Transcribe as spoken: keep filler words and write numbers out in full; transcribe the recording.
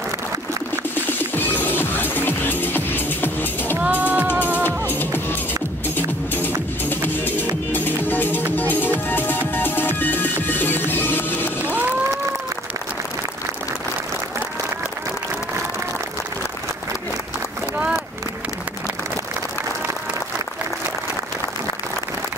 すごい。